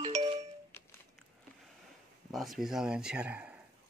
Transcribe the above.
बास बे जाबायानोसै आरो।